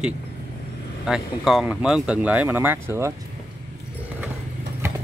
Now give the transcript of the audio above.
Chị. Đây con này mới một tuần lễ mà nó mát sữa.